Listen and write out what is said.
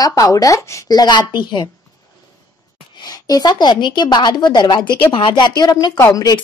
Powder लगाती है। ऐसा करने के बाद वो दरवाजे के बाहर जाती है और अपने कॉमरेड्स।